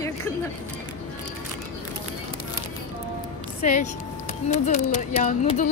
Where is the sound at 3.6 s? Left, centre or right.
Left.